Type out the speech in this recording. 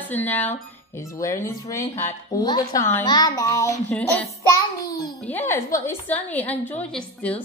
So now he's wearing his rain hat all the time. Mommy, it's sunny. Yes, but it's sunny and George is still